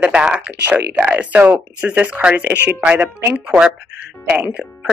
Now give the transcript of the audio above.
The back, show you guys. So it says this card is issued by the Bancorp Bank.